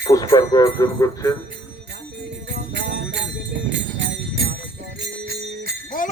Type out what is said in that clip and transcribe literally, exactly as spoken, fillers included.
পুষ্পার্ঘ অর্জন করছেন।